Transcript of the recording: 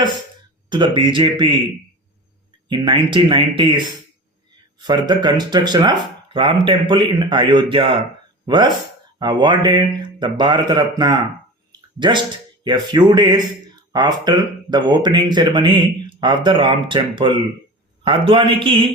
To the BJP in 1990s for the construction of Ram Temple in Ayodhya, was awarded the Bharat Ratna just a few days after the opening ceremony of the Ram Temple. అద్వానీకి.